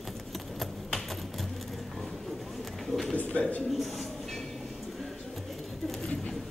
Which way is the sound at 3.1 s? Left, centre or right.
Left.